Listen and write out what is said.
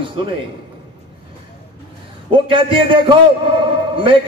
सुने। वो कहती है देखो मैं।